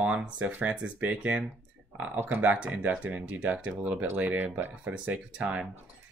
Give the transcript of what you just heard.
So Francis Bacon, I'll come back to inductive and deductive a little bit later, but for the sake of time.